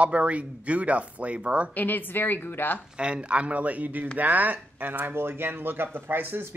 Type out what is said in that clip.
Strawberry Gouda flavor. And it's very Gouda. And I'm going to let you do that. And I will again look up the prices.